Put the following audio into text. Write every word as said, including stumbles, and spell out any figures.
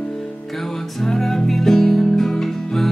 Kau aksara pilihanku.